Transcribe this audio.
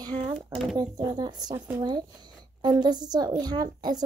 I'm going to throw that stuff away. And this is what we have. It's